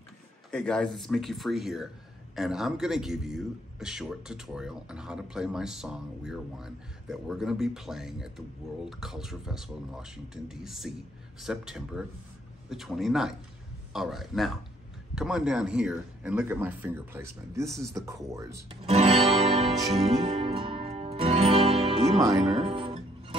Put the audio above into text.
Hey guys, it's Mickey Free here, and I'm gonna give you a short tutorial on how to play my song, We Are One, that we're gonna be playing at the World Culture Festival in Washington, D.C., September the 29th. All right, now, come on down here and look at my finger placement. This is the chords. G, E minor,